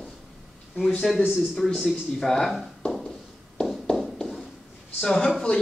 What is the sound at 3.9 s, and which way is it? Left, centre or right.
Tap, centre.